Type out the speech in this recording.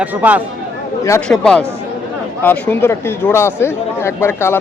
105। 105। আর সুন্দর একটি জোড়া আছে, একবারে কালার।